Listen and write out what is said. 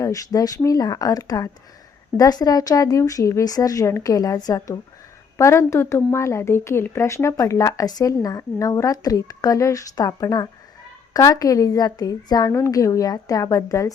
कलश दशमीला अर्थात दसऱ्याच्या दिवशी विसर्जन केला जातो. परंतु तुम्हाला देखील प्रश्न पडला असेल ना, नवरात्रीत कलश स्थापना का केली जाते? जाणून घेऊया त्याबद्दल.